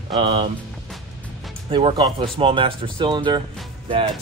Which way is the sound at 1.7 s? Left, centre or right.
Centre.